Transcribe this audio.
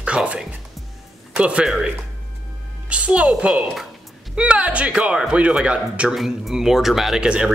Koffing. Clefairy. Slowpoke. Magikarp! What do you do if I got more dramatic as every